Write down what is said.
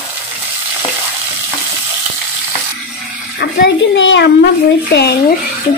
അപ്പോഴേക്കും ദേ അമ്മ പോയി തേങ്ങ.